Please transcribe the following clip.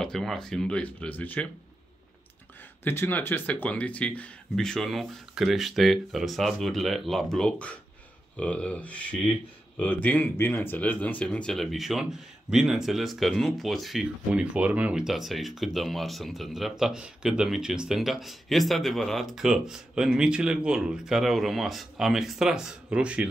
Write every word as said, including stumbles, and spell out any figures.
Poate maxim doisprezece. Deci în aceste condiții bișonul crește răsadurile la bloc uh, și uh, din, bineînțeles, din semințele bișon. Bineînțeles că nu pot fi uniforme, uitați aici cât de mari sunt în dreapta, cât de mici în stânga. Este adevărat că în micile goluri care au rămas am extras roșiile.